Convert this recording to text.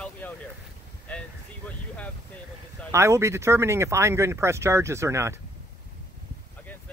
Help me out here and see what you have to say about this side. I will be determining if I'm going to press charges or not. Against.